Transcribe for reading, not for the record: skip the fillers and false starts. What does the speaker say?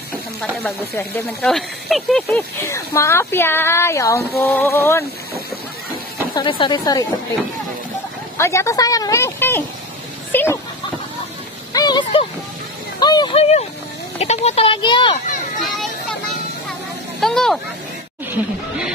Tempatnya bagus ya, dia metro. Maaf ya, ya ampun. Sorry, sorry, sorry, sorry. Oh, jatuh sayang, hei, hei. Sini. Ayo, let's go. Ayo, ayo. Kita foto lagi ya. Tunggu.